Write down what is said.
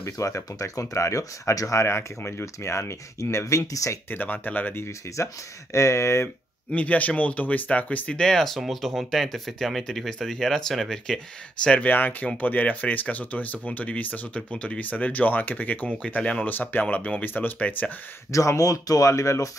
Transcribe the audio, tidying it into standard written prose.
Abituati appunto al contrario, a giocare anche come negli ultimi anni in 27 davanti all'area di difesa. Mi piace molto quest'idea, sono molto contento effettivamente di questa dichiarazione perché serve anche un po' di aria fresca sotto questo punto di vista, sotto il punto di vista del gioco, anche perché comunque Italiano, lo sappiamo, l'abbiamo vista allo Spezia, gioca molto a livello